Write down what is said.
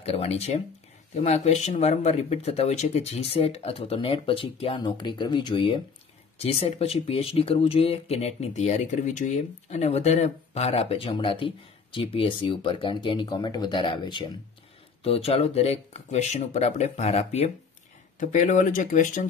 કરવાની છે. તેમાં આ ક્વેશ્ચન વારંવાર રિપીટ થતા હોય છે કે જીસેટ અથવા તો નેટ પછી ક્યાં નોકરી કરવી જોઈએ, જીસેટ પછી પીએચડી કરવું જોઈએ કે નેટની તૈયારી કરવી જોઈએ, અને વધારે ભાર આપે છે હમણાંથી જીપીએસસી ઉપર, કારણ કે એની કોમેન્ટ વધારે આવે છે. તો ચાલો દરેક ક્વેશ્ચન ઉપર આપણે ભાર આપીએ. તો પહેલો વાળો જે ક્વેશ્ચન